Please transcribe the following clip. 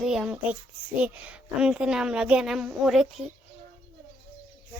આમ કંઈક છે, આમ થઈને આમ લાગે ને આમ ઓરેથી.